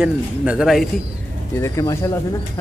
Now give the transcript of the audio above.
नज़र आई थी। ये देखें माशाल्लाह से ना।